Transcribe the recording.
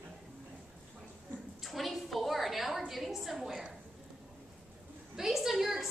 24. Now we're getting somewhere. Based on your